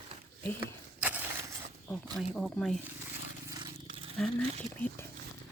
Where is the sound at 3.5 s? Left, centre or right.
Centre.